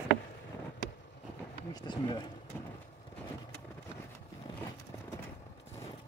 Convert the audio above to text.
Mistäs myö?